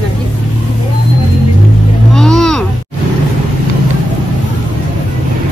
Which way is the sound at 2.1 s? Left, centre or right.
Centre.